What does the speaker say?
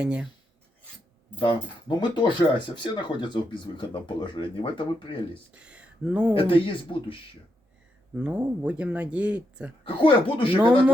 Да. Но мы тоже, Ася, все находятся в безвыходном положении. В этом и прелесть. Ну, Это и есть будущее. Ну, будем надеяться. Какое будущее, Но когда ты